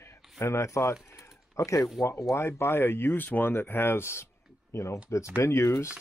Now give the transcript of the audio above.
And I thought, okay, why buy a used one that has, you know, that's been used?